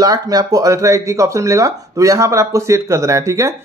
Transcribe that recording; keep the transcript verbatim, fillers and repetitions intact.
Last में आपको ultra H D का ऑप्शन मिलेगा, तो यहाँ पर आपको सेट कर देना है, ठीक है।